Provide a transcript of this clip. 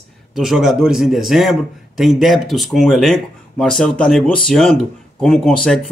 dos jogadores em dezembro, tem débitos com o elenco. O Marcelo está negociando como consegue